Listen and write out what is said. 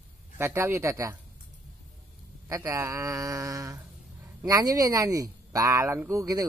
Dadah piye dadah? Dadah. Nyanyi piye nyanyi? Balonku gitu.